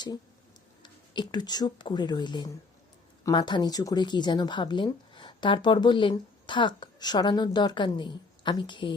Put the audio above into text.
একটু চুপ করে রইলেন, মাথা নিচু করে কি যেন ভাবলেন। তারপর বললেন, থাক, সরানোর দরকার নেই, আমি খেয়ে।